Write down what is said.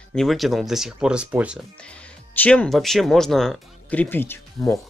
Не выкинул, до сих пор использую. Чем вообще можно крепить мох?